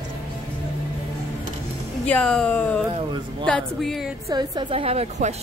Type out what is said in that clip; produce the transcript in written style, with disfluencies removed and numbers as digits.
Yo, That was wild. That's weird. So it says I have a question.